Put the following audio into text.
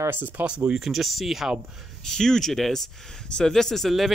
As possible. You can just see how huge it is. So this is a living